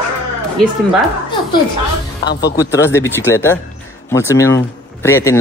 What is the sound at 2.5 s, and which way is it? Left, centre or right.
Speech, centre.